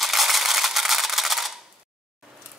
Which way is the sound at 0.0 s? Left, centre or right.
Centre.